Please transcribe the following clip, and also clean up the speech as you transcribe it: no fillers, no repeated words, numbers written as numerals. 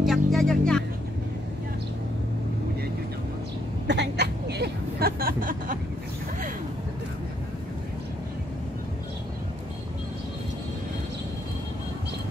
Chụp cho nhau. Đang tác nghiệp.